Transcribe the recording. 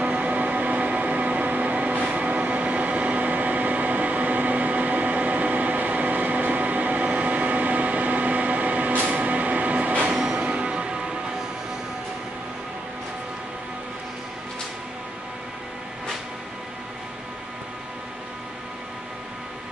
(no speech)